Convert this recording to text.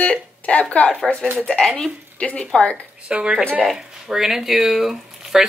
To Epcot, first visit to any Disney park. So we're gonna do first.